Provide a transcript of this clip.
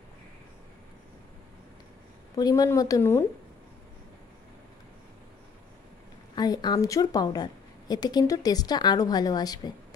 পরিমাণ মতো নুন আর আমচুর পাউডার, এতে কিন্তু টেস্টটা আরও ভালো আসবে।